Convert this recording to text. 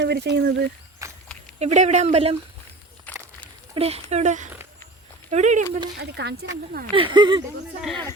ഇവർ ചെയ്യുന്നത്. എവിടെ എവിടെ അമ്പലം? എവിടെ എവിടെ എവിടെ അമ്പലം? അത് കാണിച്ചു.